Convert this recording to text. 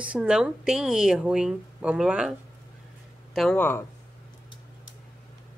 Isso não tem erro, hein? Vamos lá? Então, ó.